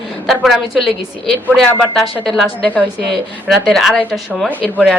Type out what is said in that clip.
তারপর আমি চলে গেছি। এরপরে আবার তার সাথে লাস্ট দেখা হয়েছে রাতের 2:30টার সময়। এরপরে।